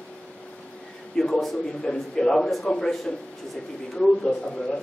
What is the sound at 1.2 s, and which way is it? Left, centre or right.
A man's voice, centre.